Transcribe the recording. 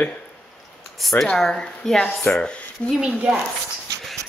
Star. Right? Yes. Star. You mean guest.